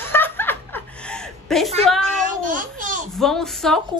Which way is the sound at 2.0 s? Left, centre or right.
Right.